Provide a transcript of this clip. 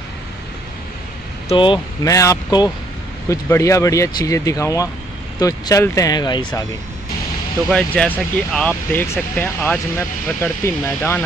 तो मैं आपको कुछ बढ़िया बढ़िया चीज़ें दिखाऊंगा, तो चलते हैं गाइस आगे। तो गाइस जैसा कि आप देख सकते हैं, आज मैं प्रकृति मैदान।